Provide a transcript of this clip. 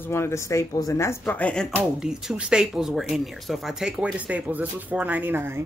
One of the staples, and that's, and oh, these two staples were in there. So if I take away the staples, this was $4.99.